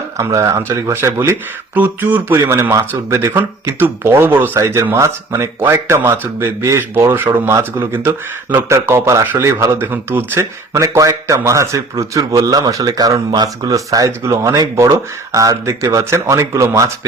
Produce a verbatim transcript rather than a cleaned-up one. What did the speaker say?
আমরা আঞ্চলিক ভাষায় বলি। প্রচুর পরিমাণে মাছ উঠবে দেখুন, কিন্তু বড় বড় সাইজের মাছ, মানে কয়েকটা মাছ উঠবে, বেশ বড় সড়ো মাছগুলো। কিন্তু লোকটার কপাল আসলেই ভালো, দেখুন তুলছে, মানে কয়েকটা মাছ প্রচুর বললাম আসলে, কারণ মাছগুলোর সাইজগুলো অনেক বড়। আর দেখতে পাচ্ছেন অনেকগুলো মাছ।